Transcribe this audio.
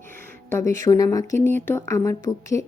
তবে সোনামাকে নিয়ে তো আমার পক্ষে।